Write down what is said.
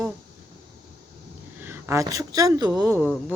아, 축전도.